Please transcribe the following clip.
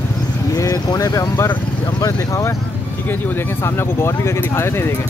ये कोने पे अंबर लिखा हुआ है, ठीक है जी। वो देखें सामने आपको गौर भी करके दिखा देते हैं, देखें।